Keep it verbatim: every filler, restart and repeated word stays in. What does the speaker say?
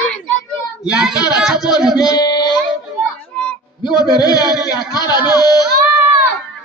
Ya kara chabolu be. Mi wo bere ya ni ya kara be.